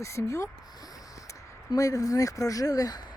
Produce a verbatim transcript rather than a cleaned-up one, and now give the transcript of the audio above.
Сім'ю. Ми з них прожили.